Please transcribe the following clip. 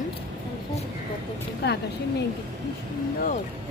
আকাশে মেঘ কি সুন্দর।